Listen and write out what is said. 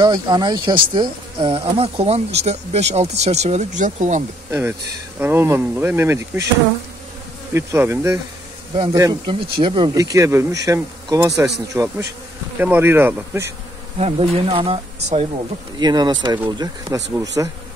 Anayı kesti ama kovan işte 5-6 çerçeveli güzel kovandı. Evet. Ana olmadığından dolayı meme dikmiş. Lütfü abim de ben de tuttum, ikiye böldüm. İkiye bölmüş. Hem kovan sayısını çoğaltmış hem arıyı rahatlatmış. Hem de yeni ana sahibi olduk. Yeni ana sahibi olacak nasip olursa.